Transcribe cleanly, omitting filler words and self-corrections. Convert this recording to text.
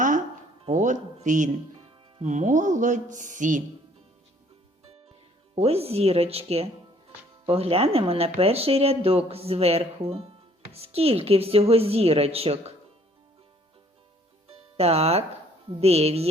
1. Молодці. Ось зірочки. Поглянемо на перший рядок зверху. Скільки всього зірочок? Так, 9.